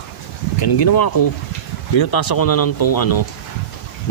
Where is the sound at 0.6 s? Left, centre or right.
Left.